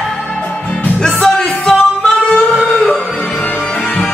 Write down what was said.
嘘に染まる。